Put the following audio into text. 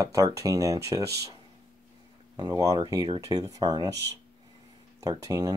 13 inches from the water heater to the furnace, 13 and